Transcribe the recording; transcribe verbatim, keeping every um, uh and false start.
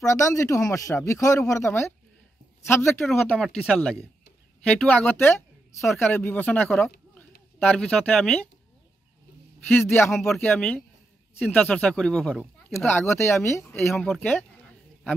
প্ৰধান যিটো সমস্যা, বিষয়ৰ ওপৰত আমাৰ ছাবজেক্টৰ ওপৰত আমাৰ টিচাৰ লাগে, সেইটো আগতে চৰকাৰে বিবেচনা কৰক। তাৰপিছতহে আমি ফিজ দিয়া সম্পৰ্কে আমি চিন্তা চৰ্চা কৰিব পাৰোঁ। কিন্তু আগতেই আমি এই সম্পৰ্কে।